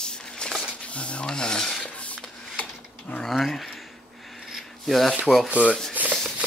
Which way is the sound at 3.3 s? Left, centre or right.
Centre.